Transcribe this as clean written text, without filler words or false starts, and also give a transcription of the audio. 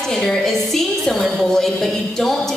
Bystander is seeing someone bullied, but you don't do